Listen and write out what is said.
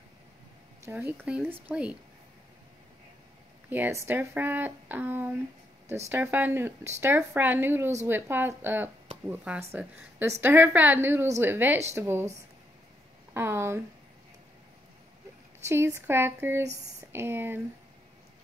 Oh, he cleaned his plate. He had stir fried, the stir fry noodles with pasta. The stir fried noodles with vegetables, cheese crackers, and